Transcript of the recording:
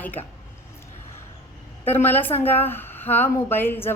का? तर मला सांगा, हा मोबाईल.